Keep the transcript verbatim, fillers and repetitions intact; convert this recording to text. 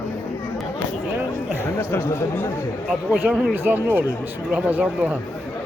Ben Abu Hoca'nın Rızamlı oğluyum. İsmim Ramazan Doğan.